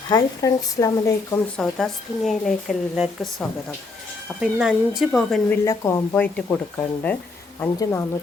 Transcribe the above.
Hi friends, അസ്സലാമു അലൈക്കും. സൗദാസ് ദുനിയയിലേക്ക് എല്ലാവർക്കും സ്വാഗതം. അപ്പോൾ ഇന്ന് 5 ബോഗൻവില്ല കോംബോ ആയിട്ട് കൊടുക്കുന്നുണ്ട്. 5.